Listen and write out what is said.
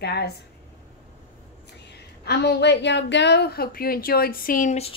Guys, I'm gonna let y'all go. Hope you enjoyed seeing Miss